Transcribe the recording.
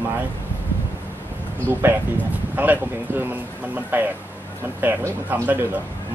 ไม้ มันดูแปลกดีไงครั้งแรกผมเห็นคือมันแปลกมันแปลกเลยมันทำได้ด้วยเหรอ?